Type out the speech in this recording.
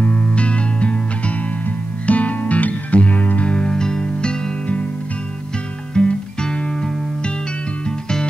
(no speech)